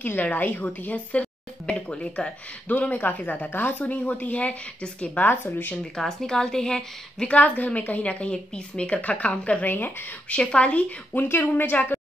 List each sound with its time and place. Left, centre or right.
0.0 s a woman's voice: left
2.7 s a woman's voice: left
5.9 s a woman's voice: centre
7.2 s a woman's voice: left
9.7 s a woman's voice: left
10.5 s a woman's voice: left
11.1 s a woman's voice: left